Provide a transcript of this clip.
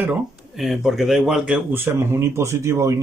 0, porque da igual que usemos un i positivo o un